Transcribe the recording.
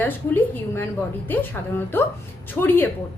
ভাইরাসগুলি human বডিতে সাধারণত ছড়িয়ে পড়তে।